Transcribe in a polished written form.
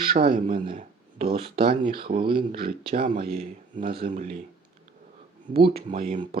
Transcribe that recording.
Залишай мене до останніх хвилин життя моєї на землі. Будь моїм.